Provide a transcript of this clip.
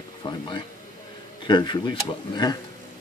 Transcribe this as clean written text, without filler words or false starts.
Find my carriage release button there.